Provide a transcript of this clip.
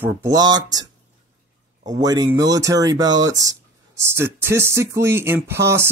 Were blocked, awaiting military ballots. Statistically impossible.